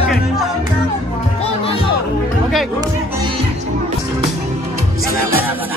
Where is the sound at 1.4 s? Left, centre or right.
Centre.